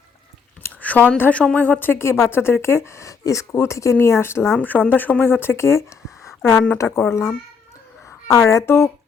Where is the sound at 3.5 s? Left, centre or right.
Left.